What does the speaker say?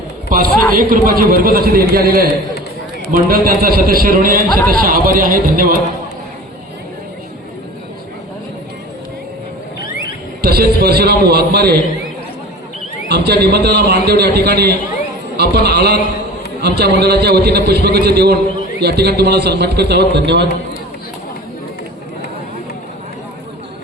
501 रुपयाची भरघोस अशी देणगी आलेली आहे. मंडळ त्यांचा शतश ऋणी आहे, शतश आभारी आहे. धन्यवाद. तसेच परशुराम वाघमारे आमच्या निमंत्रणाला मान देऊन या ठिकाणी आपण आलात. आमच्या मंडळाच्या वतीनं पुष्पगुच्छ देऊन या ठिकाणी तुम्हाला सन्मानित करत आहोत. धन्यवाद.